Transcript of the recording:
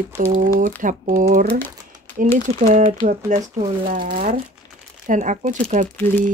Itu dapur. Ini juga 12 dolar. Dan aku juga beli.